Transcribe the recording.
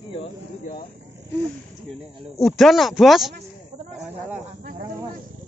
Udan kok, Bos.